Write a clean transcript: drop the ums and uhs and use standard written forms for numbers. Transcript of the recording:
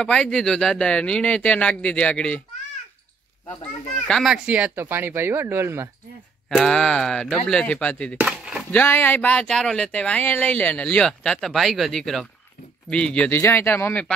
પાઈ દીધું દાદા, નિર્ણય તે નાખ દીધી આગળ. કામાક્ષી આજ તો પાણી પાયું હો ડોલમાં. હા, ડબલેથી પાતી હતી. જો અહીંયા બા ચારો લેતા આવ્યા, અહીંયા લઈ લે ને લ્યો. તાતા ભાઈ ગયો દીકરો બી ગયો. જ્યાં તાર મમ્મી.